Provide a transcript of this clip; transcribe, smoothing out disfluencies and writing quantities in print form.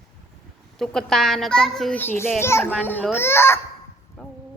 ตุ๊กตานะต้องซื้อสีแดงให้มันรถ โอ้